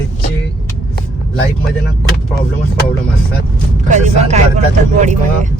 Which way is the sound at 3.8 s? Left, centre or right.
Centre.